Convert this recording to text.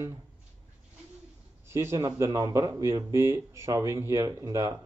Season of the number will be showing here in the